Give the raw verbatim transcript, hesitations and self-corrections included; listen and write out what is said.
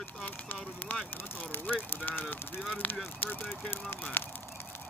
Thought saw them lights. I thought a wreck was down there. To be honest with you, that's the first thing that came to my mind.